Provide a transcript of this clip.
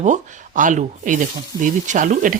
আলু। এই দেখুন, দিয়ে দিচ্ছি আলু। এটা।